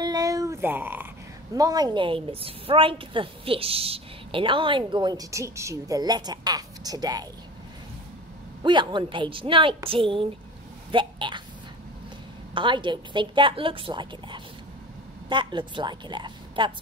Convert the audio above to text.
Hello there. My name is Frank the Fish, and I'm going to teach you the letter F today. We are on page 19, the F. I don't think that looks like an F. That looks like an F. That's